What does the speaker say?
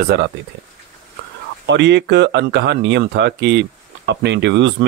नजर आते थे। और ये एक अनकहा नियम था कि अपने इंटरव्यूज में।